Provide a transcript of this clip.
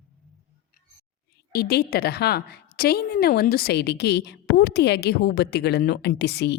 ಇದೇ ತರಹ ಚೈನಿನ ಒಂದು ಸೈಡಿಗೆ ಪೂರ್ತಿಯಾಗಿ ಹೂಬತ್ತಿಗಳನ್ನು ಅಂಟಿಸಿ.